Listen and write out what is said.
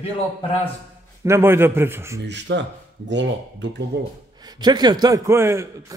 Bilo prazno. Nemoj da pričaš. Ništa, golo, duplo golo. Čekaj, taj ko je...